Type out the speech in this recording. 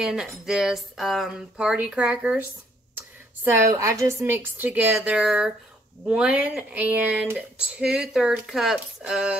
In this party crackers. So I just mixed together 1 2/3 cups of